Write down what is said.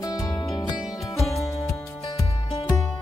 (no speech)